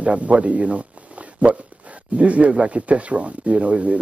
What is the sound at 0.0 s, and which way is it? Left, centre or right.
A man's voice, right.